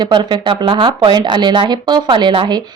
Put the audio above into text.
Perfect आपला हा point आलेला आहे, पफ आलेला आहे.